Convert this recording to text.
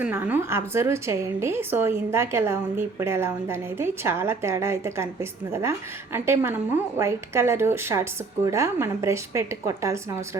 Observe చేయండి. So ఇందాక ఎలా ఉంది, ఇప్పుడు ఎలా ఉంది అనేది చాలా తేడా అయితే కనిపిస్తుంది కదా. అంటే మనము white colour shirts కూడా మనం బ్రష్ పెట్టి కొట్టాల్సిన అవసరం.